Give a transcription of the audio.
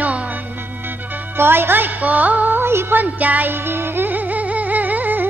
อย ก้อยเอ้ยก้อยคนใจ